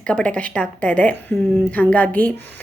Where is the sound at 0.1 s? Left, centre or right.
Centre.